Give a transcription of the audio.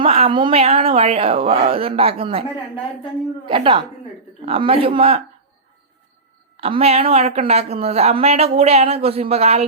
അമ്മൂമ്മയാണ് ഇതുണ്ടാക്കുന്നത് കേട്ടോ. അമ്മ ചുമ്മാ അമ്മയാണ് വഴക്കുണ്ടാക്കുന്നത്. അമ്മയുടെ കൂടെയാണ് സിംബ.